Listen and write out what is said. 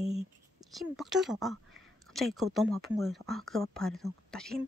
힘 빡 줘서 아 갑자기 그거 너무 아픈 거여서 아 그거 아파 그래서 다시 힘.